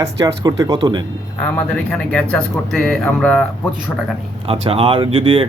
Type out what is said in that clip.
Gas charge করতে কত নেন? আমাদের এখানে গ্যাস চার্জ করতে আমরা 2500 টাকা নিই। আচ্ছা, আর যদি